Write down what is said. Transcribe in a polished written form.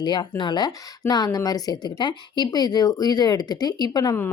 இல்லையா, அதனால் நான் அந்த மாதிரி சேர்த்துக்கிட்டேன். இப்போ இதை எடுத்துகிட்டு இப்போ நம்ம.